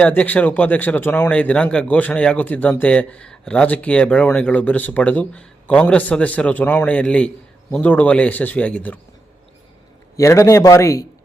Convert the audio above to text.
ಅಧ್ಯಕ್ಷರ, ಉಪಾಧ್ಯಕ್ಷರ ಚುನಾವಣೆಯ ದಿನಾಂಕ ಘೋಷಣೆಯಾಗುತ್ತಿದ್ದಂತೆ ರಾಜಕೀಯ ಬೆಳವಣಿಗೆಗಳು ಬಿರುಸು ಪಡೆದು ಕಾಂಗ್ರೆಸ್ ಸದಸ್ಯರು ಚುನಾವಣೆಯಲ್ಲಿ ಮುಂದೂಡುವಲ್ಲಿ ಯಶಸ್ವಿಯಾಗಿದ್ದರು. ಎರಡನೇ ಬಾರಿ.